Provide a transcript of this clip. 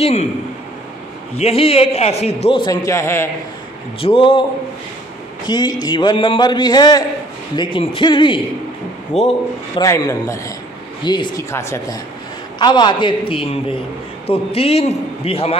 यही एक ऐसी दो संख्या है जो कि इवन नंबर भी है लेकिन फिर भी वो प्राइम नंबर है, ये इसकी खासियत है। अब आते 3 पे, तो 3 भी हमारे।